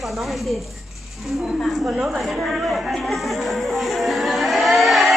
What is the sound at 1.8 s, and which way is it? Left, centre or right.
Speech, right.